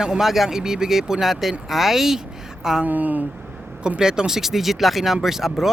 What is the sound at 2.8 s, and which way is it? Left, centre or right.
Speech, right.